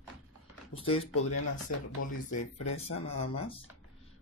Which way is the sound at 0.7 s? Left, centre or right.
Centre.